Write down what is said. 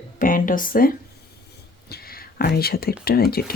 Pant আছে, আর এর সাথে একটা এই যে।